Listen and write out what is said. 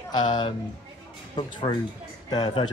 Booked through the Virgin.